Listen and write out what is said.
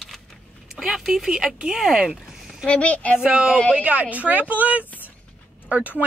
We got Fifi again. Maybe every day So we got triplets or twins.